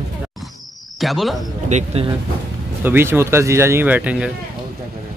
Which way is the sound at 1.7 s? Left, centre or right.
Right.